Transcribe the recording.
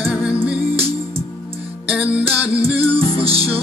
Me, and I knew for sure.